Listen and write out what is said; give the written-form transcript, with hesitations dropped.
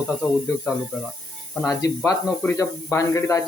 स्वतःचा उद्योग चालू करा. पण अजिबात नोकरीच्या भानगडीत.